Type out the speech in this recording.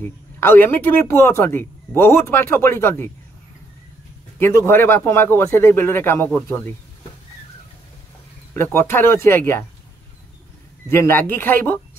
ଆଉ ଏମିତି ବି ପୁଅ ଅଛନ୍ତି, ବହୁତ ପାଠ ପଢ଼ିଛନ୍ତି, କିନ୍ତୁ ଘରେ ବାପା ମାଆକୁ ବସେଇ ଦେଇ ବିଲରେ କାମ କରୁଛନ୍ତି। ଗୋଟେ କଥାରେ ଅଛି ଆଜ୍ଞା, ଯେ ନାଗି ଖାଇବ।